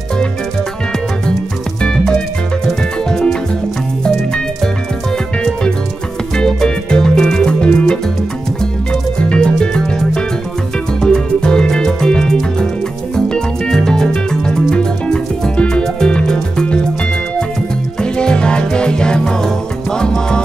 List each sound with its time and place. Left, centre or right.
1.8 s music: centre
6.3 s music: centre
9.3 s music: centre
18.0 s music: centre